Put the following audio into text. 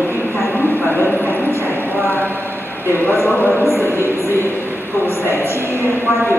Kinh Thánh và Luân Thánh trải qua đều có dấu ấn sự hiện diện cùng sẻ chia qua nhiều.